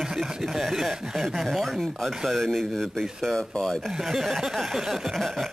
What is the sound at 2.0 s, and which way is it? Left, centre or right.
Speech, centre.